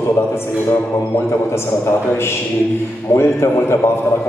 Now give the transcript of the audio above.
Totodată să-i urăm multă, multă sănătate și multă, multă baftă la.